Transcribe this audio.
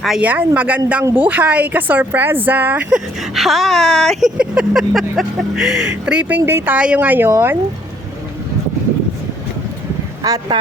Ayan, magandang buhay, kasorpresa. Hi! Tripping day tayo ngayon. At